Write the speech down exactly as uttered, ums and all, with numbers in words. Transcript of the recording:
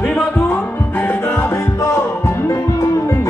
Dilo tú. Dinamito. Mm.